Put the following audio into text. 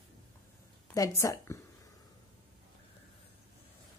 That's all.